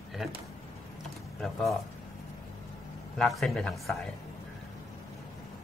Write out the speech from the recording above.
นะฮะ แล้วก็ ลากเส้นไปทางซ้าย